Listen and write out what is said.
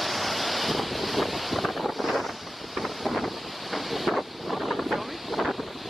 Fermé.